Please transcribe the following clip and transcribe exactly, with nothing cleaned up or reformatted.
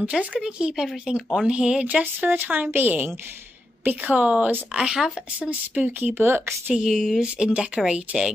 I'm just gonna keep everything on here just for the time being because I have some spooky books to use in decorating.